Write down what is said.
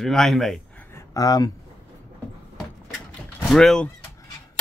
Remind me. Grill.